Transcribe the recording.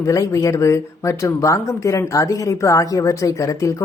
விலை உயர்வு மற்றும் வாங்கும் திறன் அதிகரிப்பு ஆகியவற்றை கருத்தில்.